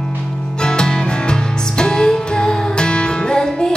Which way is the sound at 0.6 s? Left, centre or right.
Left.